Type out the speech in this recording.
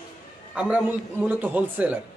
আমরা মূলত হোলসেলার।